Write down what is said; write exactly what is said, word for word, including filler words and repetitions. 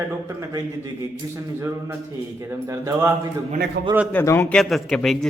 ડૉક્ટરને કહી દીધું કે ઇન્જેક્શનની જરૂર નથી, કે તમે તારે દવા આપી દો. મને ખબર હોત ને તો હું કહેતો જ કે ભાઈ.